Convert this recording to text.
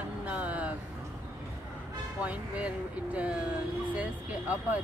One point where it says કે.